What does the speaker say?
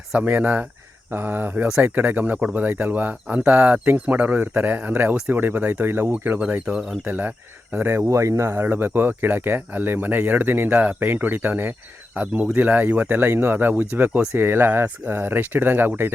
ಸಮಯನ ವ್ಯವಸಾಯದ ಕಡೆ ಗಮನ ಕೊಡ್ಬೋದಾಯ್ತಲ್ವ ಅಂತ ಥಿಂಕ್ ಮಾಡೋರು ಇರ್ತಾರೆ. ಅಂದರೆ ಔಷಧಿ ಹೊಡಿಬೋದಾಯ್ತು, ಇಲ್ಲ ಹೂ ಕೀಳ್ಬೋದಾಯ್ತು ಅಂತೆಲ್ಲ. ಅಂದರೆ ಹೂವು ಇನ್ನೂ ಅರಳಬೇಕು ಕೀಳೋಕ್ಕೆ. ಅಲ್ಲಿ ಮನೆ 2 ದಿನದಿಂದ ಪೇಂಟ್ ಹೊಡಿತಾವನೆ, ಅದು ಮುಗ್ದಿಲ್ಲ. ಇವತ್ತೆಲ್ಲ ಇನ್ನೂ ಅದು ಉಜ್ಜಬೇಕು, ಎಲ್ಲ ರೆಸ್ಟ್ ಹಿಡ್ದಂಗೆ ಆಗ್ಬಿಟ್ಟೈತೆ.